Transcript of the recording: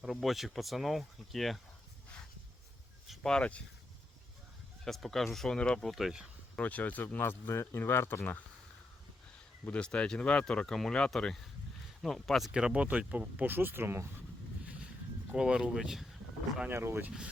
Робочих пацанов, які шпарять. Зараз покажу, що вони працюють. Короче, ось у нас буде інверторна. Буде стояти інвертор, акумулятори. Ну, пацики працюють по-шустрому. Кола рулить, Саня рулить.